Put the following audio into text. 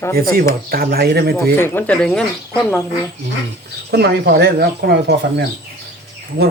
FC บอกตามหลายอยู่ได้ไหม บอก ตุ้ย ถืกมันจะได้เงิน คนมักอยู่ คนมาอีพอได้แล้ว คนมาอีพอฝันแม่น งวด